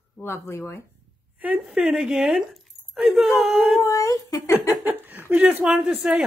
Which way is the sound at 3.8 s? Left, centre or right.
Left.